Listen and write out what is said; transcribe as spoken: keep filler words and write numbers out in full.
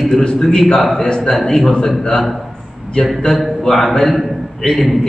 दुरुस्तगी का फैसला नहीं हो सकता जब तक वो अमल इल्म।